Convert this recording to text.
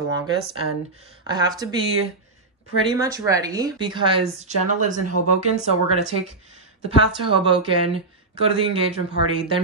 The longest, and I have to be pretty much ready because Jenna lives in Hoboken, so we're gonna take the PATH to Hoboken, go to the engagement party, then